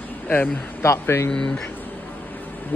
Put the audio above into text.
That being